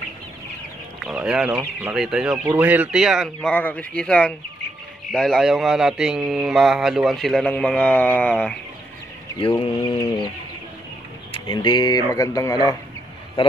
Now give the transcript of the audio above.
Oh, ayan oh, nakita nyo, puro healthy yan mga kakiskisan. Dahil ayaw nga nating mahaluan sila ng mga yung hindi magandang ano.